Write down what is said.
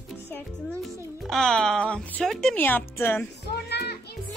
Tişörtünün şeyi. Aa, tişört de mi yaptın? Sonra.